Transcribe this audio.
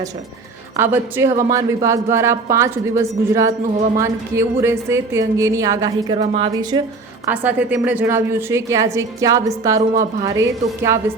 છે. આ વચ્ચે હવામાન વિભાગ દ્વારા 5 દિવસ ગુજરાતનું હવામાન કેવું રહેશે તે અંગેની આગાહી કરવામાં આવી છે. આ સાથે તેમણે જણાવ્યું છે કે આજે કયા વિસ્તારોમાં ભારે તો કયા